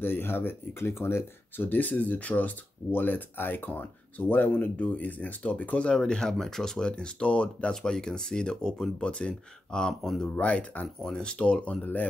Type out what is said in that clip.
There you have it. You click on it. So this is the Trust Wallet icon. So what I want to do is install. Because I already have my Trust Wallet installed, that's why you can see the open button on the right and uninstall on the left.